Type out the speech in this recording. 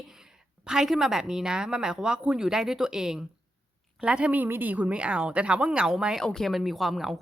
ไพ่ขึ้นมาแบบนี้นะ มันหมายความว่าคุณอยู่ได้ด้วยตัวเอง และถ้ามีไม่ดีคุณไม่เอา แต่ถามว่าเหงาไหมโอเค มันมีความเหงา